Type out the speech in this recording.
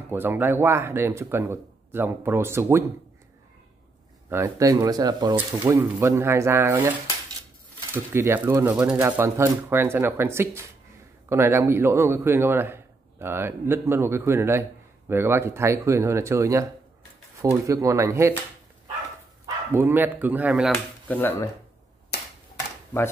Của dòng Daiwa, đây là chiếc cần của dòng Pro Swing. Đấy, tên của nó sẽ là Pro Swing vân hai da các nhé. Cực kỳ đẹp luôn, và vân hai da toàn thân, khoen sẽ là khoen xích. Con này đang bị lỗi một cái khuyên các bạn này. Đấy, nứt mất một cái khuyên ở đây. Về các bác chỉ thay khuyên thôi là chơi nhá. Phôi phiếc ngon lành hết. 4 m cứng 25, cân nặng này.